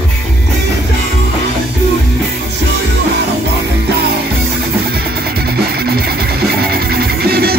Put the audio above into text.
If you don't know how to do it, I'll show you how to walk the dog. If you